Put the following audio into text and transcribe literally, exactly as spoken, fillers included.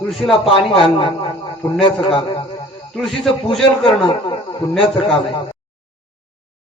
तुळशीला पाणी घालणं पुण्याचं काम आहे. तुळशीचं पूजन करणं पुण्याचं काम आहे.